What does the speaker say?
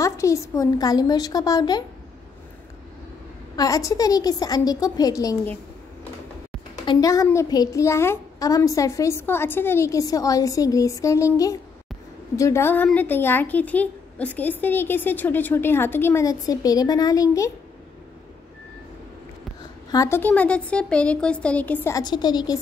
Half tea spoon काली मिर्च का powder और अच्छे तरीके से अंडे को फेंट लेंगे। अंडा हमने फेंट लिया है। अब हम सरफेस को अच्छे तरीके से ऑयल से ग्रीस कर लेंगे। जो डो हमने तैयार की थी उसके इस तरीके से छोटे छोटे हाथों की मदद से पेड़े बना लेंगे। हाथों की मदद से पेड़े को इस तरीके से अच्छे तरीके।